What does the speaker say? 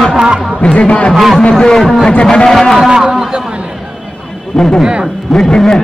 फिर से एक बार बीच में को अच्छे बंडोरा बिल्कुल मिडफील्ड में।